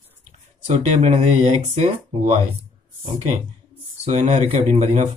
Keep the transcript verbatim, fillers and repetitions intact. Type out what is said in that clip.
So table என்னது? X Y. Okay, so என்ன இருக்குது அப்படின்னு பார்த்தீங்கன்னா.